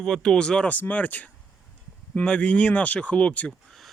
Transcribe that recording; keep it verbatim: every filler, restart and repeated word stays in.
В АТО, зараз смерть на війні наших хлопців.